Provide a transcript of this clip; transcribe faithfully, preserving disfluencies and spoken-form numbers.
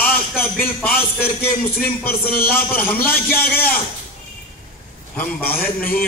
का bill pass करके मुस्लिम personal law पर हमला किया गया। हम बाहर नहीं।